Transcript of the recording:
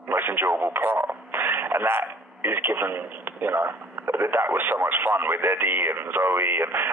Most enjoyable part. And that is given, you know, that was so much fun with Eddie and Zoe. And